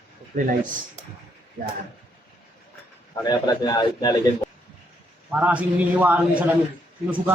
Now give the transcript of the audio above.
Nice. Yan. Kaya pala nilalagyan mo. Para kasing hinihiwaan yung salamin. Sinusuga.